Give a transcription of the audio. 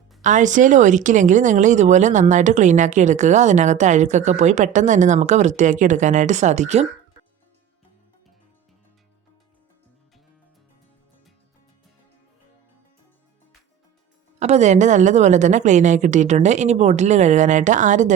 ആഴ്ചയിൽ ഒരിക്കലെങ്കിലും നിങ്ങൾ ഇതുപോലെ നന്നായിട്ട് ക്ലീനാക്കി എടുക്കുക. അതിനകത്ത് അഴുക്കൊക്കെ പോയി പെട്ടെന്ന് തന്നെ നമുക്ക് വൃത്തിയാക്കി എടുക്കാനായിട്ട് സാധിക്കും. അപ്പോൾ അതേണ്ട നല്ലതുപോലെ തന്നെ ക്ലീനായി കിട്ടിയിട്ടുണ്ട്. ഇനി ബോട്ടിൽ കഴുകാനായിട്ട് ആരും